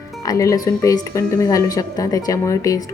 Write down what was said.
आलं लसूण पेस्ट पण तुम्ही घालू शकता, त्याच्यामुळे टेस्ट.